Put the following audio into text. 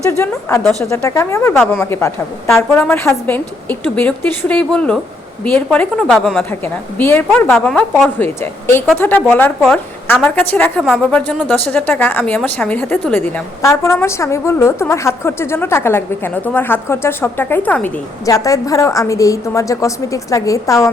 জন্য, আর 10,000 টাকা আমি আমার বাবা মাকে পাঠাবো। তারপর আমার হাজবেন্ড একটু বিরক্তির সুরেই বলল, বিয়ের পরে কোনো বাবা মা থাকে না, বিয়ের পর বাবা মা পর হয়ে যায়। এই কথাটা বলার পর আমার কাছে রাখা মা বাবার জন্য 10,000 টাকা আমি আমার স্বামীর হাতে তুলে দিলাম। তারপর আমার স্বামী বলল, তোমার হাত খরচের জন্য টাকা লাগবে কেন? তোমার হাত খরচার সব টাকাই তো আমি দিই, যাতায়াত ভাড়াও আমি দিই, তোমার যা কসমেটিক্স লাগে তাও।